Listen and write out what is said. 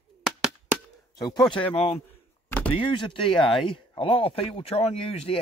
So put him on. To use a DA, a lot of people try and use the